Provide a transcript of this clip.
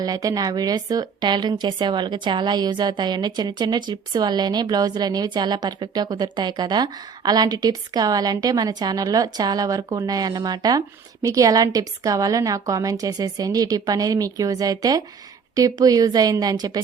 అయితే నా videos tailoring చేసే వాళ్ళకి చాలా యూజ్ అవుతాయండి. చిన్న చిన్న టిప్స్ వల్లనే బ్లౌజులు అనేవి చాలా పర్ఫెక్ట్గా కుదురుతాయి కదా. అలాంటి టిప్స్ కావాలంటే మన ఛానల్లో చాలా వరకు ఉన్నాయన్నమాట. మీకు ఎలాంటి టిప్స్ కావాలో నాకు కామెంట్ చేసేసేయండి. ఈ టిప్ అనేది మీకు యూజ్ అయితే టిప్ యూజ్ అయిందని చెప్పేసి.